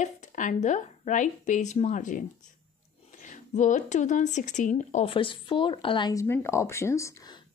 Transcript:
And the right page margins. Word 2016 offers four alignment options.